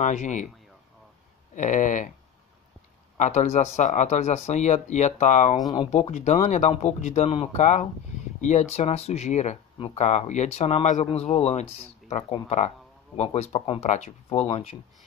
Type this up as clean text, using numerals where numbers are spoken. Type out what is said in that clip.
Imagem aí. A atualização ia tá um pouco de dano, ia dar um pouco de dano no carro, ia adicionar sujeira no carro, ia adicionar mais alguns volantes para comprar, alguma coisa para comprar, tipo volante, né?